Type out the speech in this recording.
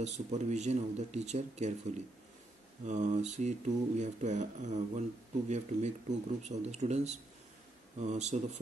Supervision of the teacher carefully. See, two we have to 1 2 we have to make two groups of the students. So the